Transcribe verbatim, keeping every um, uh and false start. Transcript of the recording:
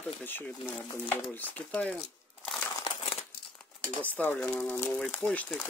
Так, очередная бандероль с Китая. Доставлена она новой почтой.